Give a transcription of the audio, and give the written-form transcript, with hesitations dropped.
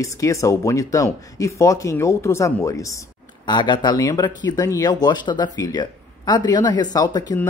Esqueça o bonitão e foque em outros amores. Agatha lembra que Daniel gosta da filha. Adriana ressalta que